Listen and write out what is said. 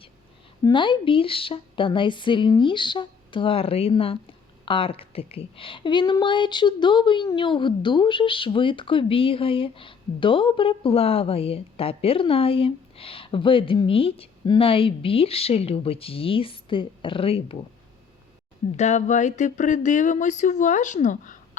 Найбільша та найсильніша тварина Арктики. Він має чудовий нюх, дуже швидко бігає, добре плаває та пірнає. Ведмідь найбільше любить їсти рибу. Давайте придивимось уважно.